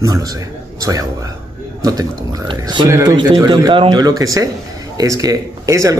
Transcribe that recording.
No lo sé, soy abogado. No tengo cómo saber eso. Yo lo que sé es que ese